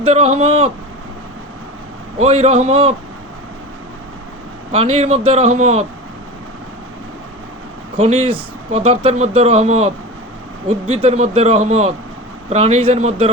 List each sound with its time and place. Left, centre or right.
0.0 s speech: right
2.1 s speech: right
4.7 s speech: centre
7.9 s speech: centre